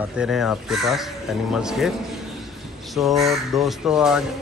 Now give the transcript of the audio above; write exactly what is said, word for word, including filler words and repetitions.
आते रहें आपके पास एनिमल्स के। सो, दोस्तों आज।